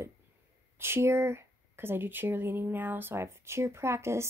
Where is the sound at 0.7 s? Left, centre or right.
Right.